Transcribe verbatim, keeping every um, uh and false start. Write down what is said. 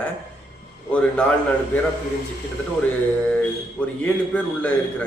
ஒரு நாலு நாலு பேராக பிரிஞ்சு கிட்டத்தட்ட ஒரு ஒரு ஏழு பேர் உள்ளே இருக்கிறாங்க.